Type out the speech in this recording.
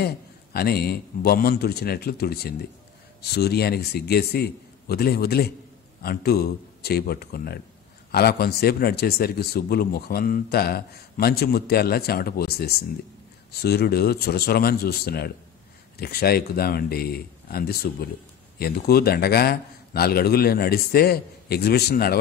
అని బొమ్మను తుడిచినట్లు తుడిచింది. సూర్యానికి సిగ్గేసి వదిలే వదిలే అంటూ చేయి పట్టుకున్నాడు. అలా కొంతసేపు నడిచేసరికి సుబ్బులు ముఖమంతా మంచి ముత్యాల్లా చెమట పోసేసింది. సూర్యుడు చురచురమని చూస్తున్నాడు. రిక్షా ఎక్కుదామండి అంది సుబ్బులు. ఎందుకు దండగా, 4 అడుగులు నడిస్తే ఎగ్జిబిషన్ నడవ.